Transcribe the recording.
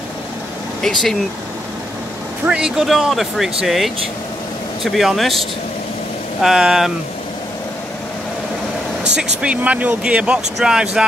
It's in pretty good order for its age, to be honest. 6-speed manual gearbox drives